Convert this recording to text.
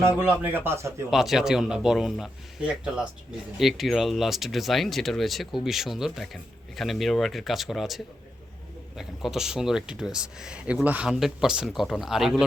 ওড়নাগুলো আপনাকে 5 হাতি। 5 হাতি ওড়না, বড় ওড়না। এই একটা লাস্ট ডিজাইন। একটি লাস্ট ডিজাইন যেটা রয়েছে, খুবই সুন্দর। দেখেন, এখানে মিরর ওয়ার্কের কাজ করা আছে। দেখেন কত সুন্দর একটি ড্রেস। এগুলো 100% কটন। আর এগুলো।